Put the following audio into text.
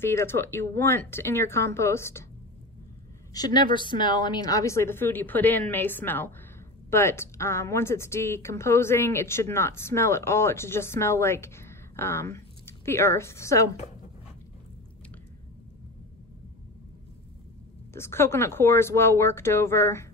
That's what you want in your compost. Should never smell. I mean, obviously the food you put in may smell, but once it's decomposing, it should not smell at all. It should just smell like the earth. So this coconut coir is well worked over.